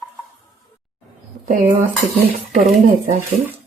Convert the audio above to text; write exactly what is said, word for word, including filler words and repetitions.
ते व्यवस्थित मिक्स करून घ्यायचं आहे.